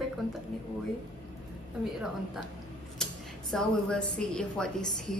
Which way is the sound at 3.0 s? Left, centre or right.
Centre.